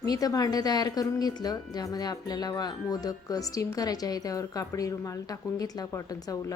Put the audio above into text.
मी तर भांडं तयार करून घेतलं, ज्यामध्ये आपल्याला मोदक स्टीम करायचे आहे. त्यावर कापडी रुमाल टाकून घेतला, कॉटनचा ओला.